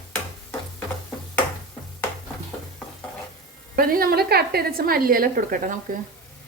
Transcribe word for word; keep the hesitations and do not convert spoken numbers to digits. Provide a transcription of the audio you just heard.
അപ്പം ഇനി നമ്മൾ കട്ട് ചെയ്ത് വെച്ച മല്ലിയില ഇട്ട് കൊടുക്കട്ടെ നമുക്ക്.